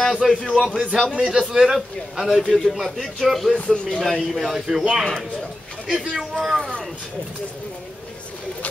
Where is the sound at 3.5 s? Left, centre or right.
Left.